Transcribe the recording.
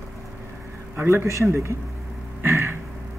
अगला क्वेश्चन देखें।